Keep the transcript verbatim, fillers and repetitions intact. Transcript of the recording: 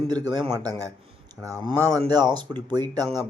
எழுந்திருக்கவே மாட்டேங்க. ஆனால் அம்மா வந்து ஹாஸ்பிட்டல் போயிட்டாங்க.